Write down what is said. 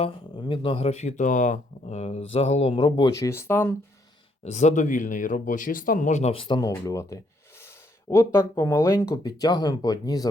Мідно-графітова, загалом робочий стан, задовільний робочий стан можна встановлювати. От так помаленьку підтягуємо по одній.